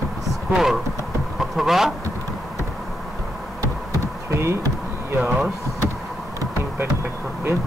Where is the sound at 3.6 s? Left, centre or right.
Right.